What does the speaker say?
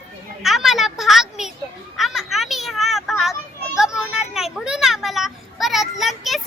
आम्हाला भाग मिळतो. आम्ही हा भाग गमावणार नाही, म्हणून आम्हाला परत लंकेश.